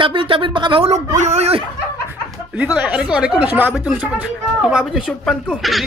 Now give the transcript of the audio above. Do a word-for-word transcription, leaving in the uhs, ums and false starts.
Chapil, chapil, baka mahulog. Uy, uy, uy. Dito, aray ko, aray ko, sumabit yung, sumabit yung short pant ko.